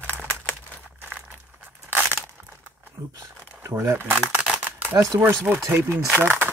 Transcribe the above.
Oops, tore that page. That's the worst about taping stuff.